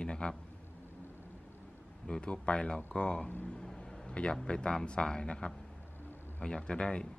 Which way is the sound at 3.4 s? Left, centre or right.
Centre.